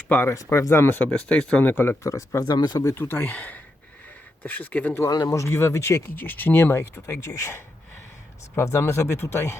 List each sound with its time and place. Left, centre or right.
0.1 s speech: left
0.3 s speech: left
0.7 s speech: left
1.3 s speech: centre
1.6 s speech: left
2.0 s speech: left
2.4 s speech: left
2.8 s speech: left
5.2 s speech: left
6.1 s speech: left